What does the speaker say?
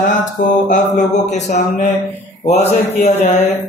को आप लोगों के सामने वाज़ेह किया जाए।